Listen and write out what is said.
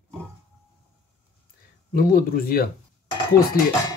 Ну вот, друзья, после